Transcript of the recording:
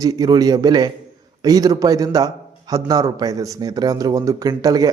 ಈರುಳ್ಳಿಯ ಬೆಲೆ 5 ರೂಪಾಯಿದಿಂದ 16 ರೂಪಾಯಿ ಇದೆ ಸ್ನೇಹಿತರೆ. ಅಂದರೆ ಒಂದು ಕ್ವಿಂಟಲ್ಗೆ.